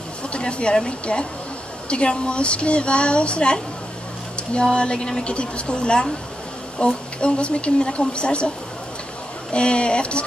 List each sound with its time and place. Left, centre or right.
0.3 s speech: left
9.5 s speech: left